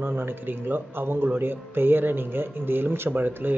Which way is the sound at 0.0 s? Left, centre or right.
Right.